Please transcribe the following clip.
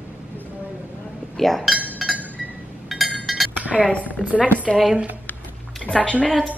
Yeah. Hi guys, it's the next day. It's actually my dad's